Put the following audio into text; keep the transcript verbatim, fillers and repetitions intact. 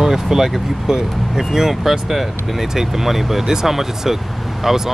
I always feel like if you put, if you don't press that, then they take the money. But this is how much it took. I was